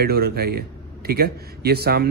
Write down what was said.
हो रखा है ये, ठीक है। ये सामने।